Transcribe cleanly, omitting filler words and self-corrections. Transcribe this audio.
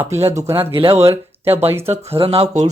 आपल्याला दुकानात गेल्यावर त्या बाईचं खरं नाव कळू.